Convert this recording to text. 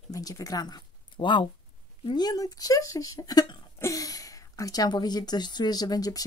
Będzie wygrana. Wow! Nie no, cieszę się. A chciałam powiedzieć, coś czuję, że będzie.